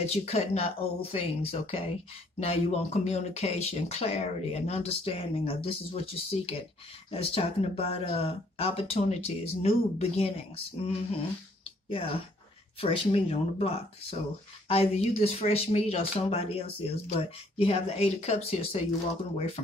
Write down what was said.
That you're cutting out old things, okay? Now you want communication, clarity, and understanding of this is what you're seeking. That's talking about opportunities, new beginnings. Yeah, fresh meat on the block. So either you this fresh meat or somebody else is, but you have the Eight of Cups here, so you're walking away from.